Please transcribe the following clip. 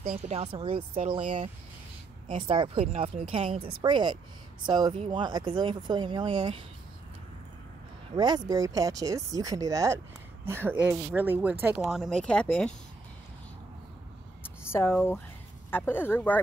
Thing, put down some roots, settle in, and start putting off new canes and spread. So if you want a gazillion, fifillion, million raspberry patches, you can do that. It really wouldn't take long to make happen. So I put this rhubarb